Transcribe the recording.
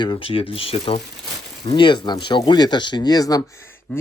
Nie wiem, czy jedliście to. Nie znam się. Ogólnie też się nie znam.